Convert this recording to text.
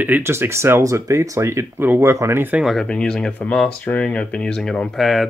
It just excels at beats. Like, it'll work on anything. Like, I've been using it for mastering, I've been using it on pads.